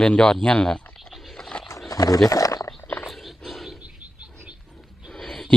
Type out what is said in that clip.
เล่นยอดเฮี้ยนแหละ มาดูดิ